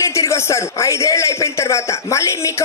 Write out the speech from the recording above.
తిరిగి వస్తారు. 5 ఏళ్ళు అయిపోయిన తర్వాత మళ్ళీ మీ.